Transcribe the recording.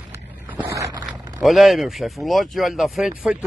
Olha aí, meu chefe, o lote de óleo da frente foi tudo.